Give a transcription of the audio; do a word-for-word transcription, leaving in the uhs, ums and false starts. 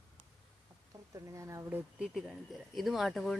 അപ്പുറത്തുണ്ട്, ഞാൻ അവിടെ എത്തിയിട്ട് കാണിച്ചു തരാം. ഇതും ആട്ടുംകൂട്.